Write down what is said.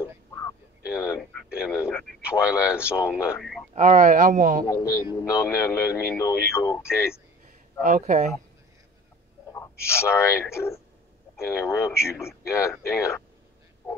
In a twilight zone. All right, I won't. Not letting me know now. Let me know you're okay. Okay. Sorry to interrupt you, but goddamn.